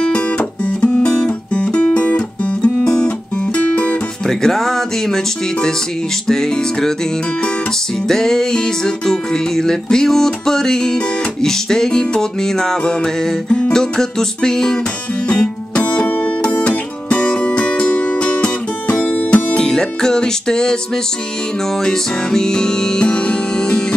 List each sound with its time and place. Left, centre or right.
0.0 s music: left
4.3 s music: centre
8.1 s music: centre
21.8 s music: centre